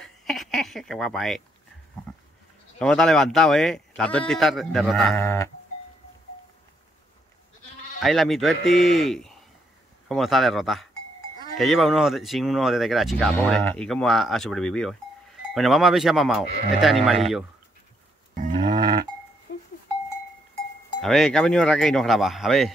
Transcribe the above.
Qué guapa, ¿eh? Cómo está levantado, ¿eh? La Tuerti está derrotada. Ahí la mi Tuerti. Cómo está derrotada. Que lleva un ojo sin un ojo desde que era chica, pobre. Y cómo ha sobrevivido, ¿eh? Bueno, vamos a ver si ha mamado este animalillo. A ver, que ha venido Raquel y nos graba. A ver.